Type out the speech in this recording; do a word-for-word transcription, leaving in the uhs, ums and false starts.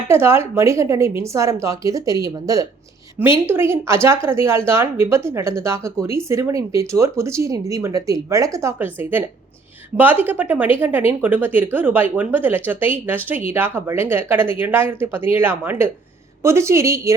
பட்டதால் மணிகண்டனை மின்சாரம் தாக்கியது தெரியவந்தது. மின்துறையின் அஜாக்கிரதையால் தான் விபத்து நடந்ததாக கூறி சிறுவனின் பெற்றோர் புதுச்சேரி நீதிமன்றத்தில் வழக்கு தாக்கல் செய்தனர். பாதிக்கப்பட்ட மணிகண்டனின் குடும்பத்திற்கு ரூபாய் ஒன்பது லட்சத்தை நஷ்ட ஈடாக வழங்க கடந்த இரண்டாயிரத்தி பதினேழாம் ஆண்டு புதுச்சேரி.